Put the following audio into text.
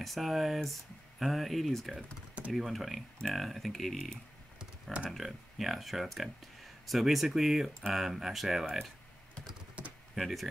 Size, 80 is good. Maybe 120. Nah, I think 80 or 100. Yeah, sure, that's good. So basically, actually I lied. I'm gonna do